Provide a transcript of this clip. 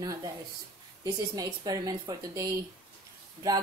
Na guys, this is my experiment for today.